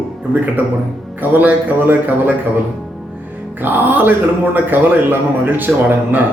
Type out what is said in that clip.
எப்படி கட்ட போகிறேன்? கவலை கவலை கவலை கவலை. காலை எழும்போன கவலை இல்லாமல் மகிழ்ச்சியாக வாழணும்னா.